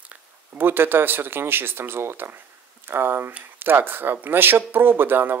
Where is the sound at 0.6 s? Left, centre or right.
Right.